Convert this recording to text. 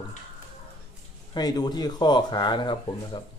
ให้ดูที่ข้อขานะครับผมนะครับ